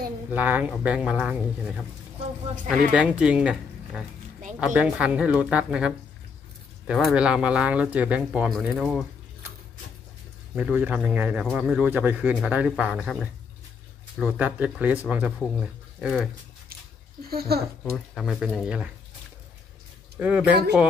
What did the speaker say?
ล้างเอาแบงค์มาล้างอย่างนี้เห็นไหมครับ อันนี้แบงค์จริงเนี่ย เอาแบงค์พันให้โลตัสนะครับ แต่ว่าเวลามาล้างแล้วเจอแบงค์ปลอมแบบนี้นะโอ้ ไม่รู้จะทำยังไงเนี่ยเพราะว่าไม่รู้จะไปคืนเขาได้หรือเปล่านะครับเนี่ย โลตัสเอ็กเพรสวังสะพุงเนี่ย นะครับโอ้ยทำไมเป็นอย่างนี้ล่ะ แบงค์ปลอม